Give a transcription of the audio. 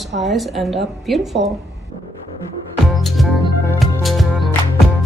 Eyes end up beautiful.